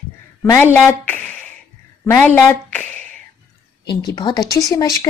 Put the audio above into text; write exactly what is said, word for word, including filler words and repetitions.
मलक, मलक। इनकी बहुत अच्छे से मश्क।